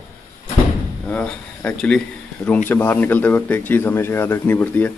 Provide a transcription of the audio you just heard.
Actually room से बाहर निकलते वक्त एक चीज़ हमेशा याद रखनी पड़ती है।